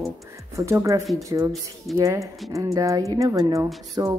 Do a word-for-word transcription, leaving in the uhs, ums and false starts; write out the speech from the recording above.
Photography jobs here, and uh, you never know. So.